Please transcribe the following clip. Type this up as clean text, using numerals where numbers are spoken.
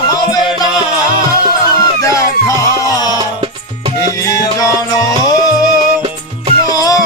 হবে না দেখা এই জনম।